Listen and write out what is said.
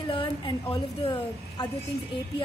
Learn and all of the other things, API.